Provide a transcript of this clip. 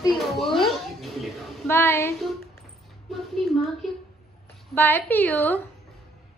Piyu, bye. अपनी माँ के बाय पीयू।